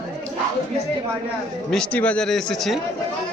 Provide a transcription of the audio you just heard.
মিষ্টি বাজারে এসেছি।